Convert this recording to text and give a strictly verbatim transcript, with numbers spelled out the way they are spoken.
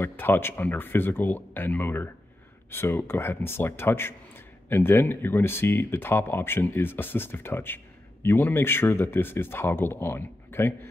Touch under physical and motor. So go ahead and select touch. And then you're going to see the top option is AssistiveTouch. You want to make sure that this is toggled on, okay?